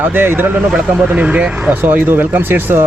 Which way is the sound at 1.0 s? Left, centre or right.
Centre.